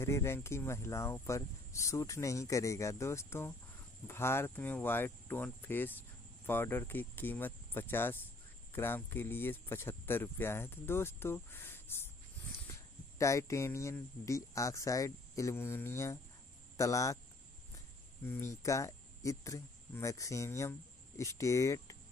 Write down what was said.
गहरे रंग की महिलाओं पर सूट नहीं करेगा। दोस्तों, भारत में white tone face powder की कीमत 50 ग्राम के लिए 75 रुपया है। तो दोस्तों, titanium dioxide, aluminium, talc, mica, इत्र, मैग्नीशियम स्टीयरेट।